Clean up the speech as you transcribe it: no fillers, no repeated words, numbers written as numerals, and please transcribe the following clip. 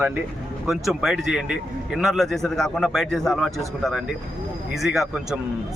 కొంచెం బయట చేయండి. ఇన్నర్లో చేసేది కాకుండా బయట చేసే అలవాటు చేసుకుంటారండి. ఈజీగా కొంచెం.